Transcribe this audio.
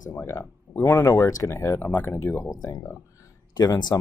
Something like that. We want to know where it's going to hit. I'm not going to do the whole thing though. Given some